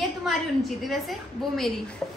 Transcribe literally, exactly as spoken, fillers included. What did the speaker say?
ये तुम्हारी होनी चाहिए थी वैसे, वो मेरी।